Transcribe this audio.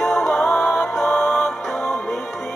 Walk on stormy seas.